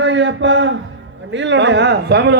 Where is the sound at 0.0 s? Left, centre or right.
Right.